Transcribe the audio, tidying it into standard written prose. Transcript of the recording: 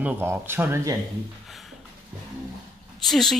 度高，强身健体。这是。